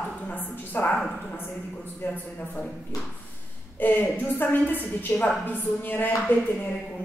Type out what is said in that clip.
Ci saranno tutta una serie di considerazioni da fare in più. Giustamente si diceva bisognerebbe tenere conto.